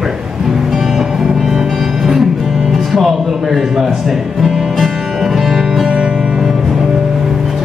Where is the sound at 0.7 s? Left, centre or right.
Centre.